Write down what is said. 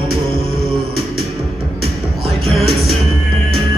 I can't see.